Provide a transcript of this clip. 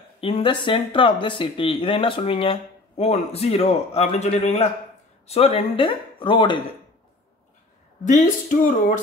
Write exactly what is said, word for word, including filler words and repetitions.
In the center of the city. இதை என்ன சொல்வீங்க? ஒன் ஜீரோ அப்படின்னு சொல்லிடுவீங்களா? ஸோ ரெண்டு ரோடு இது. These two roads.